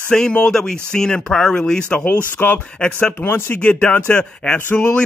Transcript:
Same mold that we've seen in prior release, the whole sculpt, except once you get down to absolutely